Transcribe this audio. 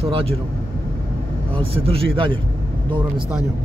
To rađeno, ali se drži i dalje u dobrom stanju.